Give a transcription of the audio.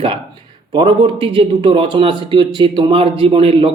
পরবর্তী যে দুটো রচনা সেটি হচ্ছে তোমার জীবনের।